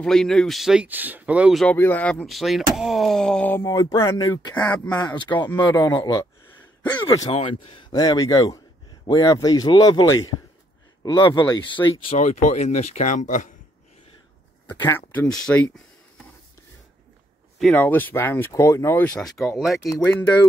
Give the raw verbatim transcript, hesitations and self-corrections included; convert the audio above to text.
Lovely new seats for those of you that haven't seen. Oh, my brand new cab mat has got mud on it, look. Hoover time. There we go. We have these lovely, lovely seats I put in this camper. The captain's seat. You know, this van's quite nice. That's got lecky window.